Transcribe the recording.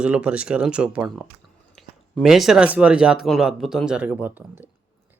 రోజుల్లో పరిష్కారం చూపంటున్నాం. మేషరాశి వారి జాతకంలో అద్భుతం జరగబోతోంది.